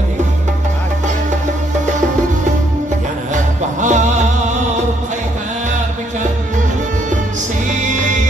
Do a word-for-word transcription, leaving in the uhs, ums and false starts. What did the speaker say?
Yana bahor qaytarmikan sen?